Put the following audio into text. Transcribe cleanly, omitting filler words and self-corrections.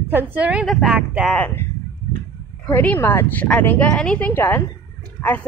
Considering the fact that pretty much I didn't get anything done, I